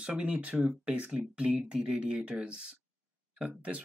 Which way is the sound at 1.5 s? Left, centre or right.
Centre.